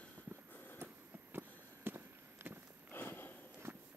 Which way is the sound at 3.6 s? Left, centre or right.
Right.